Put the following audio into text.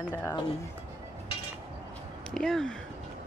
And yeah.